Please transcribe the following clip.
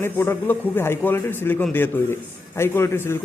এই প্রোডাক্টগুলো খুবই হাই কোয়ালিটির সিলিকন দিয়ে তৈরি, হাই কোয়ালিটির সিলিকন।